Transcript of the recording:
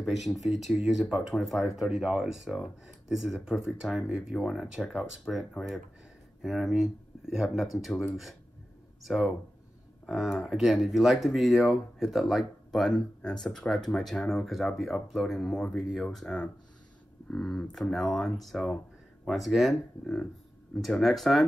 Activation fee too, use about $25, $30. So this is a perfect time if you want to check out Sprint, or if, you know what I mean, you have nothing to lose. So again, if you like the video, hit that like button and subscribe to my channel, because I'll be uploading more videos from now on. So once again, until next time.